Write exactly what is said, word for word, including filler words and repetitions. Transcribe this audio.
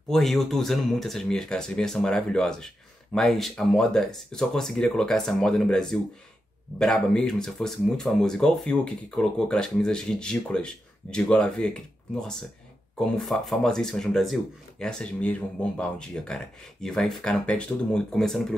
Porra, e eu tô usando muito essas meias, cara. Essas meias são maravilhosas. Mas a moda, eu só conseguiria colocar essa moda no Brasil braba mesmo se eu fosse muito famoso. Igual o Fiuk, que colocou aquelas camisas ridículas de gola V, que, nossa, como fa famosíssimas no Brasil. Essas meias vão bombar um dia, cara. E vai ficar no pé de todo mundo, começando pelo